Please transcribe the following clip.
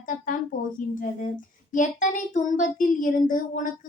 நடக்கத்தான் போகின்றது. எத்தனை துன்பத்தில் இருந்து உனக்கு.